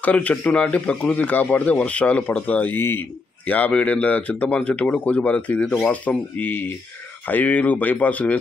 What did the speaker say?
ఒక్కరు చెట్టు నాటి ప్రకృతి కాపాడితే వర్షాలు పడతాయి. 57 ఏళ్ళ చింతమాన చెట్టు కూడా కోసి పారేస్తే ఇదైతే వాస్తవం. ఈ హైవేలు బైపాస్లు.